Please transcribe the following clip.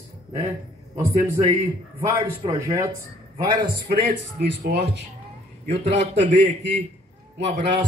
Né? Nós temos aí vários projetos, várias frentes do esporte. E eu trago também aqui um abraço.